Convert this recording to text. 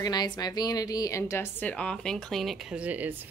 Organize my vanity and dust it off and clean it because it is